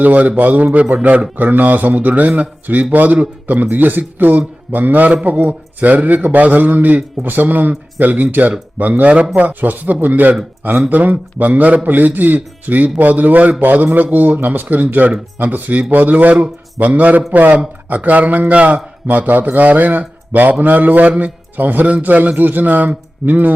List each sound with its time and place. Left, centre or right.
0.0 s speech: right